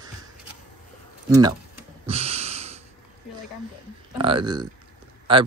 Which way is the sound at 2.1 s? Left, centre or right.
Centre.